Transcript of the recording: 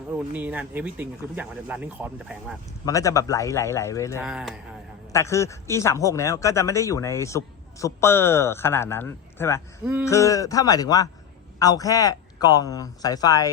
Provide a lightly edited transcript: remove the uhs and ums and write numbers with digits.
นู่นนี่นั่น everything คือทุกอย่างมันจะ running cost มันจะแพงมาก มันก็จะแบบไหลไหลไหลไปเรื่อย ใช่ใช่ใช่ แต่คือ E 3 6เนี่ยก็จะไม่ได้อยู่ในซุปเปอร์ขนาดนั้นใช่ไหม อื คือถ้าหมายถึงว่าเอาแค่กล่องสายไฟ